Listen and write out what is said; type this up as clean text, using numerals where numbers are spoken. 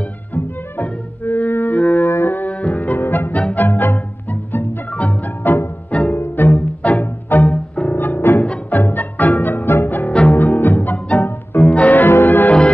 (no speech)